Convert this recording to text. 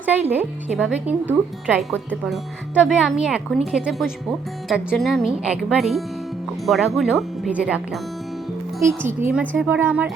চাইলে সেভাবে কিন্তু ট্রাই করতে পারো। তবে আমি এখনই খেতে বসবো, তার জন্য আমি একবারই বড়াগুলো ভেজে রাখলাম। এই চিংড়ি মাছের বড়া আমার।